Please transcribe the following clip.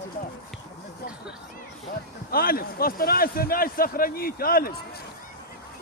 Алекс, постарайся мяч сохранить, Алекс.